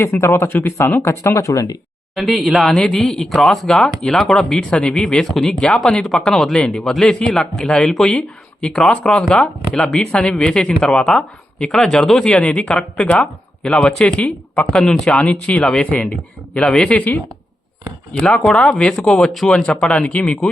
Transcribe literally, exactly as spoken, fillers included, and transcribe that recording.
చేసిన తర్వాత చూపిస్తాను, ఖచ్చితంగా చూడండి. అండి ఇలా అనేది ఈ క్రాస్గా ఇలా కూడా బీట్స్ అనేవి వేసుకుని గ్యాప్ అనేది పక్కన వదిలేయండి. వదిలేసి ఇలా ఇలా వెళ్ళిపోయి ఈ క్రాస్ క్రాస్గా ఇలా బీట్స్ అనేవి వేసేసిన తర్వాత ఇక్కడ జర్దోసి అనేది కరెక్ట్గా ఇలా వచ్చేసి పక్కన నుంచి ఆనిచ్చి ఇలా వేసేయండి. ఇలా వేసేసి ఇలా కూడా వేసుకోవచ్చు అని చెప్పడానికి మీకు.